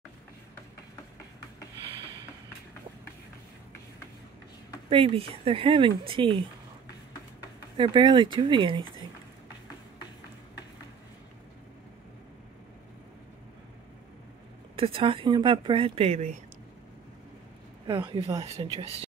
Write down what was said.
Baby, they're having tea. They're barely doing anything. They're talking about bread, baby. Oh, you've lost interest.